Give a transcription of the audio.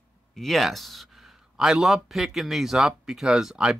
Yes. I love picking these up because I